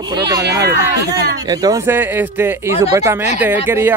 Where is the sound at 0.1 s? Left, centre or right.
Centre.